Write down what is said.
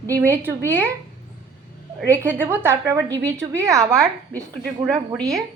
ডিমে চুবিয়ে রেখে দেবো, তারপর আবার ডিমে চুবিয়ে আবার বিস্কুটের গুঁড়া ভরিয়ে।